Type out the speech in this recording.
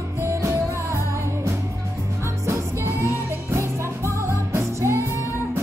Something right. I'm so scared in case I fall off this chair.